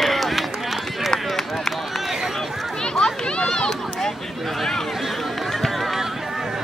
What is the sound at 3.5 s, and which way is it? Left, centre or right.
Run, left.